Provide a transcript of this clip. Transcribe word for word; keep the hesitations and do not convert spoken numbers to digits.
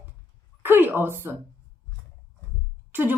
Kıy olsun. Çocuğum.